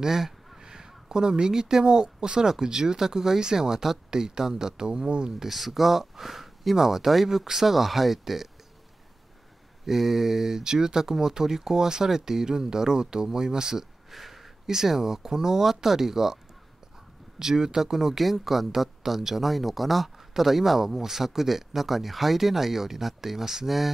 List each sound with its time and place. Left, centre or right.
0.0 s speech: centre; by 5.3 s right
5.4 s speech: centre
9.8 s speech: centre
14.1 s a sound: centre
14.7 s speech: centre
17.4 s speech: centre